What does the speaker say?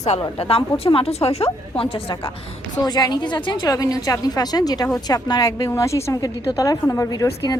সালোয়ারটা দাম পড়ছে মাত্র 650 টাকা। সো যারা নিতে চাচ্ছেন চলে যাবেন নিউ চাঁদনি ফ্যাশন, যেটা হচ্ছে আপনার 1/79 ইসলামকে দ্বিতীয় তলার। ফোন নাম্বার ভিডিওর স্ক্রিনে।